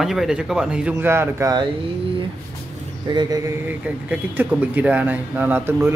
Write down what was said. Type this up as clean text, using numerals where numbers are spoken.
Như vậy để cho các bạn hình dung ra được cái kích thước của bình thịt đà này là tương đối.